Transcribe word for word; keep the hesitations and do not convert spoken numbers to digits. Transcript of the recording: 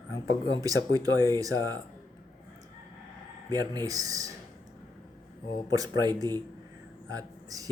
Ang pag-umpisa po ito ay sa Biyernes o First Friday at.